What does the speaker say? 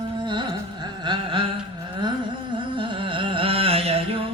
อย่าอยู่